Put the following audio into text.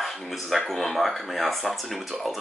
Nu moeten ze dat komen maken, maar ja, snap je, nu moeten we altijd